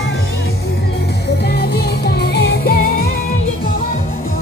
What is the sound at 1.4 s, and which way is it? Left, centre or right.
Music, left.